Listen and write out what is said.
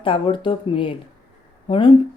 ताबडतोब मिळेल. म्हणून.